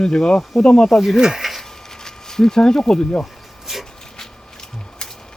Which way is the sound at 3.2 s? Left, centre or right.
Centre.